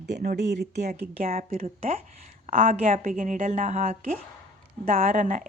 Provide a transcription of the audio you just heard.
ನೋಡಿ, ಈ ರೀತಿಯಾಗಿ ಗ್ಯಾಪ್ ಇರುತ್ತೆ. ಆ ಗ್ಯಾಪಿಗೆ ನಿಡಲ್ನ ಹಾಕಿ ದಾರನ.